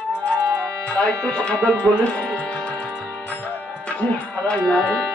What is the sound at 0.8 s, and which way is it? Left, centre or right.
Speech, left.